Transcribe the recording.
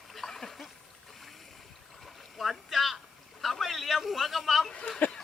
ขวัญจะทำให้เลียมหัวกระมัม